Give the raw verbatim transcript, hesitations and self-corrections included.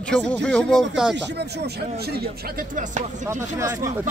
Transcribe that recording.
تشوفوا فيهم بطاطا. شوف شحال مشريه، شحال كتباع الصباح.